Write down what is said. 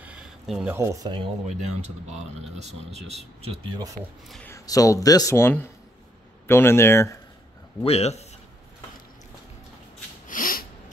And the whole thing all the way down to the bottom of this one is just beautiful. So this one going in there with